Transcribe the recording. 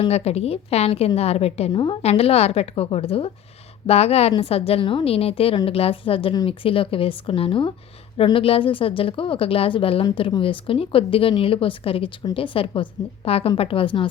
కడిగి ఫ్యాన్ కింద ఆరబెట్టాను. ఎండలో ఆరబెట్టుకోకూడదు. బాగా ఆరిన సజ్జలను నేనైతే 2 గ్లాసుల సజ్జలను మిక్సీలోకి వేసుకున్నాను. 2 గ్లాసుల సజ్జలకు 1 గ్లాసు బెల్లం తురుము వేసుకుని కొద్దిగా నీళ్లు పోసి కరిగించుకుంటే సరిపోతుంది. పాకం పట్టవలసిన.